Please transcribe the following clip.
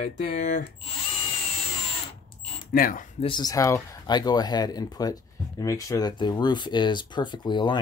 Right there. Now, this is how I go ahead and put and make sure that the roof is perfectly aligned.